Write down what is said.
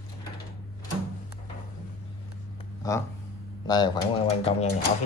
Đó, đây là khoảng ban công nho nhỏ phía.